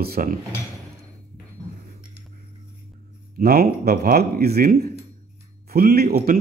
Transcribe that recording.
Now the valve is in fully open.